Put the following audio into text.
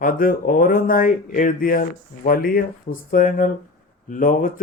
അത് ഓരോന്നായി എഴുതിയാൽ വലിയ പുസ്തകങ്ങൾ ലോകത്തിൽ.